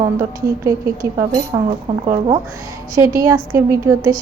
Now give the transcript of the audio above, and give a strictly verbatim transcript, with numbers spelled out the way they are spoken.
গন্ধ ঠিক রেখে কিভাবে সংরক্ষণ করব সেটি আজকে ভিডিওতে।